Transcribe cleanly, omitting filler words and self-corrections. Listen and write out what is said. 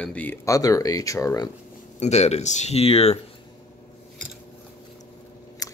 And the other HRM that is here.